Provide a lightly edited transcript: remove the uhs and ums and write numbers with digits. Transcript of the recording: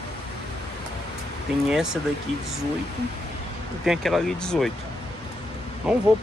Tem essa daqui 18 e tem aquela ali 18. Não vou